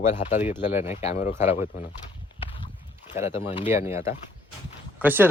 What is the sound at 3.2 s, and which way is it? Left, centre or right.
Speech, centre.